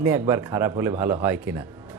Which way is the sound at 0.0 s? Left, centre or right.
Centre.